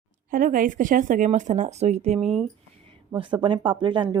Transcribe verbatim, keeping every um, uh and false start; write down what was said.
Hello guys, कशा आहात सगळे? मस्त ना? सो इथे मी मस्तपणे पापलेट आणली.